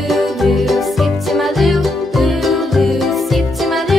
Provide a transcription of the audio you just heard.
Loo, skip to my loo, loo, loo, skip to my loo.